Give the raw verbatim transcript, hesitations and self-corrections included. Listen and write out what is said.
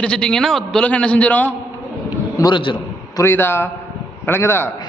சிரிச்சிட்டிங்கன்னா தொழுகை என்ன செஞ்சிடும்? முறிஞ்சிரும். புரியுதா? விளங்குதா?